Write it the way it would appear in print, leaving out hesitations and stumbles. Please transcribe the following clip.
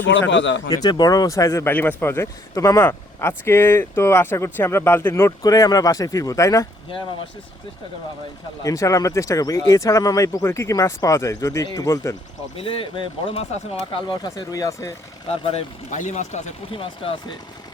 বড় পাওয়া যায়। এর চেয়ে বড় সাইজের বাইলি মাছ পাওয়া যায়। তো মামা, আজকে তো আশা করছি আমরা বালতি নোট করে আমরা বাসায় ফিরবো, তাই না? হ্যাঁ মামা, চেষ্টা করবো আমরা ইনশাআল্লাহ। ইনশাআল্লাহ আমরা চেষ্টা করবো। এছাড়া মামা, এই পুকুরে কি কি মাছ পাওয়া যায় যদি একটু বলতেন? সব মিলে বড় মাছ আছে মামা, কালবাউস আছে, রুই আছে, তারপরে বাইলি মাছটা আছে, পুঁটি মাছটা আছে।